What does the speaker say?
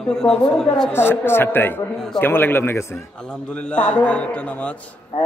7টায়। কেমন লাগলো আপনার কাছে? আলহামদুলিল্লাহ, একটা নামাজ।